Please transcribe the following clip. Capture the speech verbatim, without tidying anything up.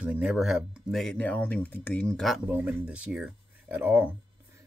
They never have, they, I don't even think they even got Bowman this year at all.